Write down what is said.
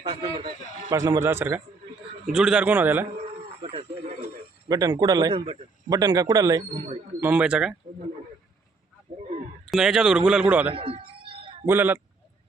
5 number sir का? जोडीदार कोण होता याला? बटन. कुठाला आहे बटन का? कुठाला आहे? मुंबईचा का? नाही, याच्यात गुलाल कुठं होता गुलाला?